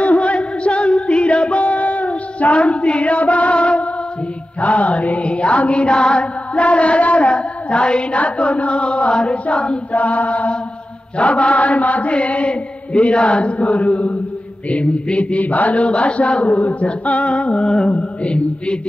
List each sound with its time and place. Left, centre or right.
0.0 s music: left
17.8 s chant: left